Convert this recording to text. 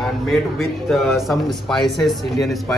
And made with some spices, Indian spices.